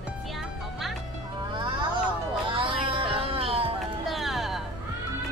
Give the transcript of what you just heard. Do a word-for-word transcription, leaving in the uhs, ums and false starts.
的家，好吗？好，我会等你们的。